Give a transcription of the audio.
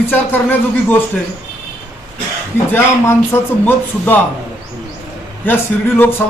विचार करण्याजोगी गोष्ट आहे की ज्या माणसाचं मत सुद्धा या शिर्डी लोकसभा.